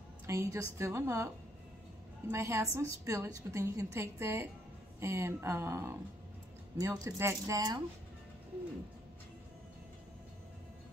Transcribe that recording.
And you just fill them up. You may have some spillage, but then you can take that and melt it back down. Ooh.